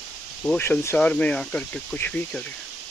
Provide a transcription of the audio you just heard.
वो संसार में आकर के कुछ भी करे।